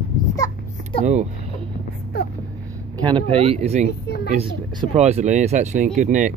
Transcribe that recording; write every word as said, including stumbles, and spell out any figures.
Stop, stop. Oh. Stop. Canopy is in, is surprisingly, it's actually in good nick.